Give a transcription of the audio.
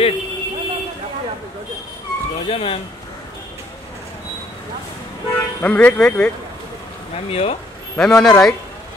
Georgia ma'am. Ma'am wait wait wait. Ma'am yo. Ma'am on right.